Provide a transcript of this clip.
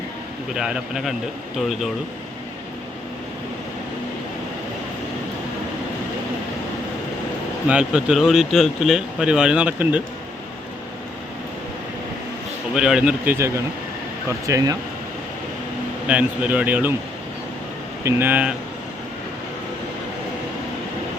ഗുരുവായൂരപ്പനെ കണ്ട് തൊഴുതോളൂ. മേൽപ്പത്തൂർ ഓഡിറ്റോറിയത്തിൽ പരിപാടി നടക്കുന്നുണ്ട്. അപ്പോൾ പരിപാടി നിർത്തി വെച്ചേക്കാണ്. കുറച്ച് കഴിഞ്ഞാൽ ഡാൻസ് പരിപാടികളും പിന്നെ.